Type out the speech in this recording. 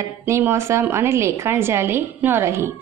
ની મોસમ અને લેખણ ઝાલી ન રહી.